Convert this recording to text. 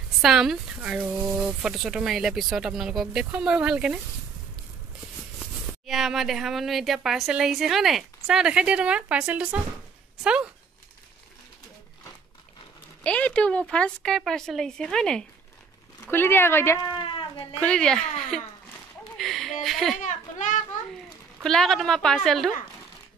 চাম আৰু ফটো চটো মাৰিলে পিছত আপোনালোকক দেখুৱাম বাৰু ভালকেনে। এতিয়া আমাৰ দেহা মানুহ এতিয়া পাৰ্চেল আহিছে, হয় নাই? চাওঁ, দেখাই দিয়া তোমাৰ পাৰ্চেলটো, চাওঁ চাওঁ। এইটো মোৰ first cry parcel আহিছে, হয় নাই? খুলি দিয়া আকৌ এতিয়া, খুলি দিয়া, খোলা আকৌ তোমাৰ পাৰ্চেলটো।